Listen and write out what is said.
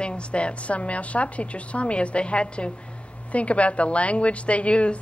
Things that some male shop teachers told me is they had to think about the language they used.